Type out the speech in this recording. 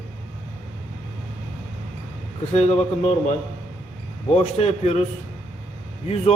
Kısa da bakın normal. Boşta yapıyoruz. 110.